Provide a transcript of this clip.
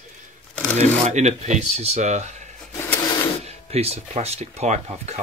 And then my inner piece is a piece of plastic pipe I've cut.